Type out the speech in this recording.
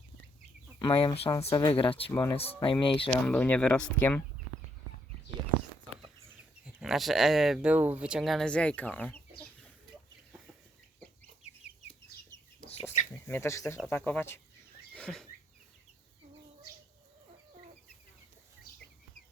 Mają szansę wygrać, bo on jest najmniejszy, on był niewyrostkiem. Znaczy, był wyciągany z jajka. O. Zostaw mnie. Mnie też chcesz atakować?